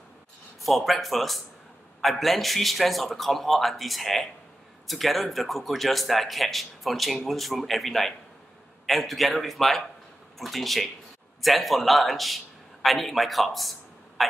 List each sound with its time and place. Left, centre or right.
0.6 s a man's voice: centre